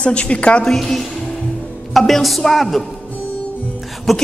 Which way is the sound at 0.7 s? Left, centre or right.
Centre.